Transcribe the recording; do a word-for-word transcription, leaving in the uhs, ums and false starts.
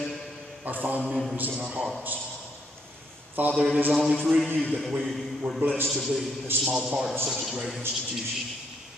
Are fond memories in our hearts. Father, it is only through you that we were blessed to be a small part of such a great institution.